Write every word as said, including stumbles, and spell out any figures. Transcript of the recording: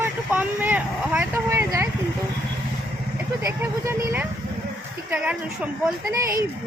একটু কমে হয়তো হয়ে যায়, কিন্তু একটু দেখে বুঝে নিলে ঠিকঠাক। আর বলতে নেই এই।